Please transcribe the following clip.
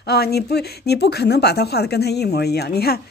啊，你不可能把它画的跟它一模一样。你看。